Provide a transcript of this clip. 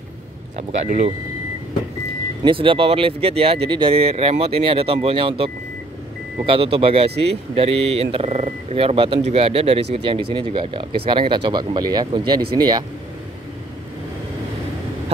Kita buka dulu. Ini sudah power lift gate ya. Jadi dari remote ini ada tombolnya untuk buka tutup bagasi. Dari interior button juga ada, dari switch yang di sini juga ada. Oke, sekarang kita coba kembali ya. Kuncinya di sini ya.